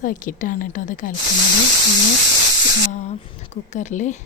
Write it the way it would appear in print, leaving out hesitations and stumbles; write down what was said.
ആക്കിയിട്ടാണ് കേട്ടോ അത് കലക്കുന്നത്. പിന്നെ കുക്കറിൽ.